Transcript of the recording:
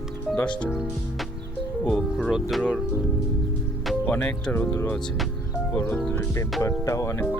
10টা। ও রৌদ্রর অনেকটা রৌদ্র আছে, ও রৌদ্রের টেম্পারটাও অনেকটা।